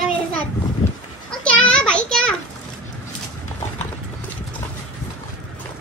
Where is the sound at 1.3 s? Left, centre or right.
Centre.